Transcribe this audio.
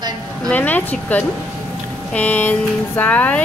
Nene chicken and Zai.